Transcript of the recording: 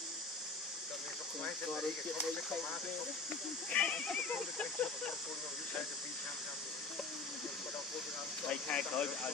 តើមានស្រុកខ្មែរសិទ្ធិនារីគេឈប់សិទ្ធិកុមារគេឈប់ខ្ញុំដូចគ្មានឈប់កូនខ្ញុំអាយុ42ឆ្នាំឆ្នាំនេះខ្ញុំក៏ដល់កូនទៅ 3ខែក្រោយឲ្យ។